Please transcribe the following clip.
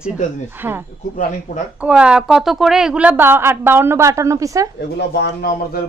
তিনটা জিনিস। হ্যাঁ। খুব রানিং প্রোডাক্ট। কত করে এগুলা? 52 বা 58 পিসের? এগুলা 52 আমাদের।